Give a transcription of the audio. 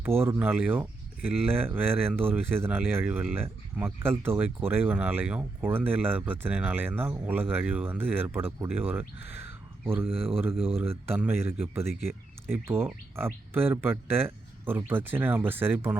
போர்னாலேயோ இல்லை வேறு எந்த ஒரு விஷயத்தினாலேயோ அழிவு இல்லை. மக்கள் தொகை குறைவுனாலேயும் குழந்தை இல்லாத பிரச்சனைனாலேயும் தான் உலக அழிவு வந்து ஏற்படக்கூடிய ஒரு ஒரு ஒரு ஒரு தன்மை இருக்குது இப்போதைக்கு. இப்போது அப்பேற்பட்ட ஒரு பிரச்சனையை நம்ம சரி பண்ணணும்.